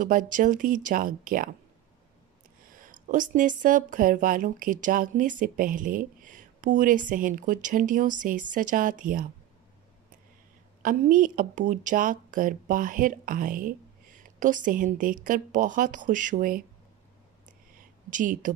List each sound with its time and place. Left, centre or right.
0.0 s speech: right
2.8 s speech: right
10.8 s speech: right
18.1 s speech: right